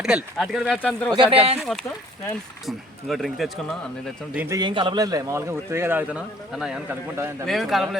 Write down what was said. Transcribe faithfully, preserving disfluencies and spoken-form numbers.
అటుకలు batch అందరూ ఒకసారి కలిసి మొత్తం ఫ్రెండ్స్. ఇంకో డ్రింక్ తెచ్చుకున్నాం, అన్ని తెచ్చుకున్నాం. దీంట్లో ఏం కలపలేదులే, మామూలుగా ఉత్తిగా తాగుతున్నాం. అన్న ఏమైనా కలుపుకుంటా? కలపలేదు.